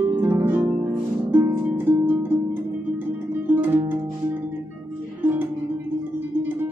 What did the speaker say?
(no speech)